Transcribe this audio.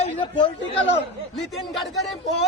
ಇದು ಪೊಲಿಟಿಕಲ್. ನಿತಿನ್ ಗಡ್ಕರಿ.